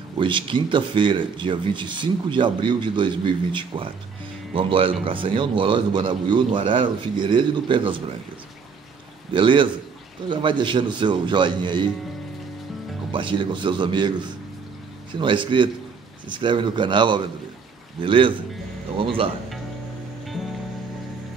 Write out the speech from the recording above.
Hoje, quinta-feira, dia 25 de abril de 2024. Vamos dar uma olhada no Castanhão, no Orós, no Banabuiú, no Arara, no Figueiredo e no Pedras Brancas. Beleza? Então já vai deixando o seu joinha aí. Compartilha com seus amigos. Se não é inscrito, se inscreve no canal, aventureiro. Beleza? Então vamos lá.